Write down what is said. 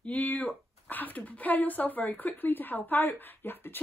You have to prepare yourself very quickly to help out. You have to